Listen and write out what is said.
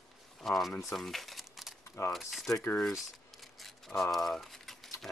And some stickers.